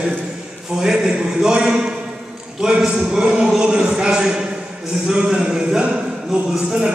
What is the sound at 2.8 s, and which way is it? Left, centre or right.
Speech, centre.